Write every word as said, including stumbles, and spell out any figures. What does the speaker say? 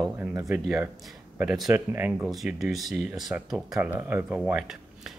In the video, but at certain angles you do see a subtle color over white.